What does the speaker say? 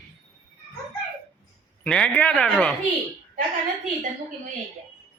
ને ક્યાં તારો? નથી કાકા, નથી, તને મૂકીને વહી ગયા.